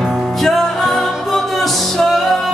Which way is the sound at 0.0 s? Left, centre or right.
Centre.